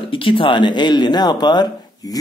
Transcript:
2 tane 50 ne yapar?